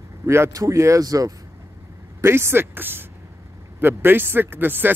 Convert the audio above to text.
We had 2 years of basics, the basic necessities.